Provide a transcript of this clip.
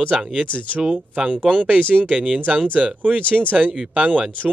长也指出，反光背心给年长者，呼吁清晨与傍晚出。